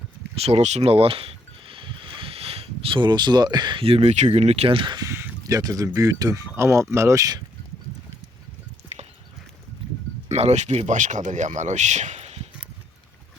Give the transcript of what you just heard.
Sorosum da var. Soros'u da 22 günlükken getirdim, büyüttüm. Ama Meloş bir başkadır ya Meloş.